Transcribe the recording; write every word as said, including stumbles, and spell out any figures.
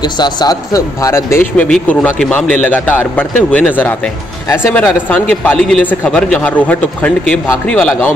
के साथ साथ भारत देश में भी कोरोना के मामले लगातार बढ़ते हुए नजर आते हैं। ऐसे में राजस्थान के पाली जिले से खबर, जहां रोहट उपखंड के भाखरीवाला गांव।